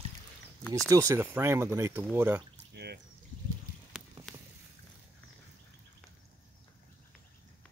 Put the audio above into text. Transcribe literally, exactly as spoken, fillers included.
You can still see the frame underneath the water. Yeah.